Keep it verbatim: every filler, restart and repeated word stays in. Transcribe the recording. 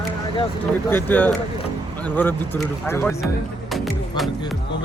Ticket কেটে এরপরে ভিতরে ঢুকতে হবে। পার্কের।